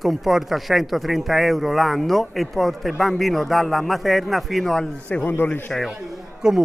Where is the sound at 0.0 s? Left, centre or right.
Centre.